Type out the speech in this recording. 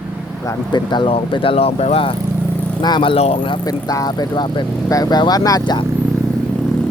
ร้านเป็นตาลองเป็นตาลองแปลว่า น่ามาลองนะครับ เป็นตาเป็นว่าเป็นแปลว่าน่าจะ